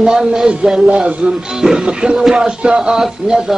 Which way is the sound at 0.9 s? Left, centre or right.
Right.